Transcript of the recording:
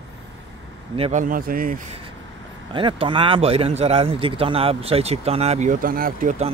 नेपालमा चाहिँ हैन तनाव भइरहन्छ, राजनीतिक तनाव, शैक्षिक तनाव, यो तनाव, त्यो तनाव।